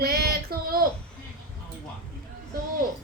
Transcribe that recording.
เล็กสู้ลูก สู้